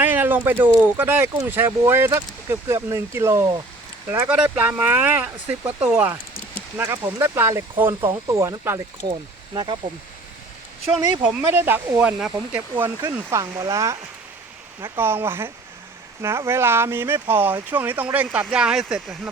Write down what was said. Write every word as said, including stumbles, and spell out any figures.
นะลงไปดูก็ได้กุ้งแชบ๊วยสักเกือบเกือบหนึ่งกิโล แล้วก็ได้ปลาม้าสิบกว่าตัว นะครับผมได้ปลาเหล็กโคนสองตัวนั่นปลาเหล็กโคนนะครับผม ช่วงนี้ผมไม่ได้ดักอวนนะผมเก็บอวนขึ้นฝั่งหมดแล้ว นะกองไว้ นะเวลามีไม่พอช่วงนี้ต้องเร่งตัดหญ้าให้เสร็จนะ